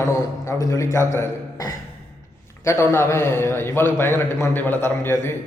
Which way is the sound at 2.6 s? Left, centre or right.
Left.